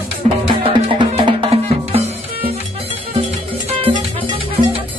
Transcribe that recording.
(no speech)